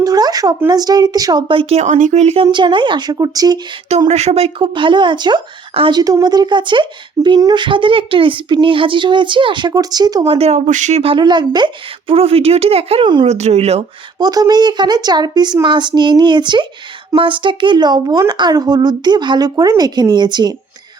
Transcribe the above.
বন্ধুরা, স্বপ্নাস ডায়েরিতে সবাইকে অনেক welcome জানাই। আশা করছি তোমরা সবাই খুব ভালো আছো। আজও তোমাদের কাছে ভিন্ন স্বাদের একটা রেসিপি নিয়ে হাজির হয়েছি। আশা করছি তোমাদের অবশ্যই ভালো লাগবে। পুরো ভিডিওটি দেখার অনুরোধ রইল। প্রথমেই এখানে 4 পিস মাছ নিয়ে নিয়েছি। মাছটাকে লবণ আর হলুদ দিয়ে ভালো করে মেখে নিয়েছি।